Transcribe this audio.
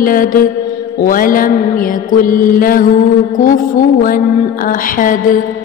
ولم يكن له كفوا أحد.